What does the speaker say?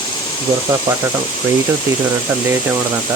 గురకలు పట్టడం, వేయటం తీయటం అంటే లేట్ ఏముండదంట.